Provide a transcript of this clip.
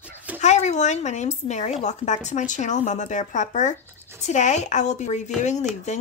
Hi everyone, my name's Mary. Welcome back to my channel, Mama Bear Prepper. Today I will be reviewing the